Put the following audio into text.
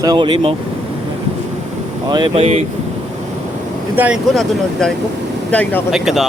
Sa huli mo? Okay, bye. Didayin ko na doon, didayin ko. Didayin na ako. Ay, kada.